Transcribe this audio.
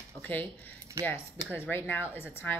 Okay? Yes, because right now is a time.